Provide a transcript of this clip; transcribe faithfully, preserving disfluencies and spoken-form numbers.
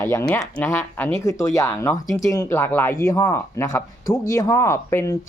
อย่างเนี้ยนะฮะ อันนี้คือตัวอย่างเนาะจริงๆ หลากหลายยี่ห้อนะครับ ทุกยี่ห้อเป็น